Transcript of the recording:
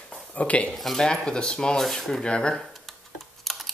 Okay, I'm back with a smaller screwdriver.